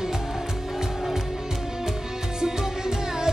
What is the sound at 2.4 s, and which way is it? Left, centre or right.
Music, right.